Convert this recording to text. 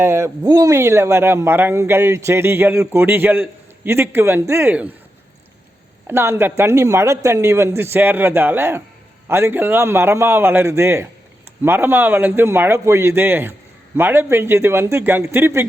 பூமியில் வர மரங்கள், செடிகள், கொடிகள் இதுக்கு வந்து நான் அந்த தண்ணி மழை தண்ணி வந்து சேர்றதால அதுக்கெல்லாம் மரமாக வளருது. மரமாக வளர்ந்து மழை பெய்யுது. மழை பெஞ்சது வந்து திருப்பி.